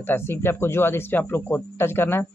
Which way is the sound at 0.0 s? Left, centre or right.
Left.